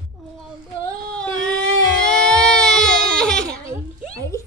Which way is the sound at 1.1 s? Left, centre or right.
Centre.